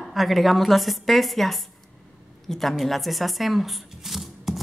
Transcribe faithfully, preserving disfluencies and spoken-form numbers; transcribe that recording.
Agregamos las especias y también las deshacemos.